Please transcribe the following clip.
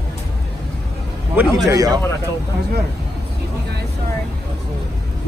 What did he tell y'all? Excuse me, guys. Sorry.